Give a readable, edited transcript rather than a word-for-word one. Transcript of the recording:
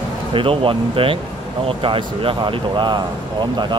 嚟到雲頂，等我介紹一下呢度啦。我諗大家。